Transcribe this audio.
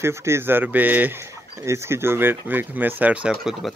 50 ज़रबे इसकी जो वेट मैं साइड से आपको तो बता।